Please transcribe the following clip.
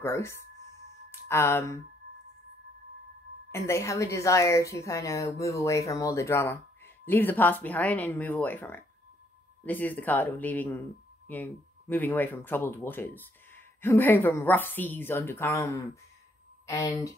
Growth. And they have a desire to kind of move away from all the drama. Leave the past behind and move away from it. This is the card of leaving, you know, moving away from troubled waters. Going from rough seas onto calm. And